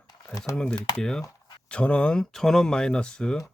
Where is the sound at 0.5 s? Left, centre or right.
Centre.